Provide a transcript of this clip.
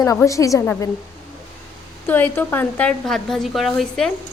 অবশ্যই জানাবেন। তো এই তো পান্তার ভাত ভাজি করা হয়েছে।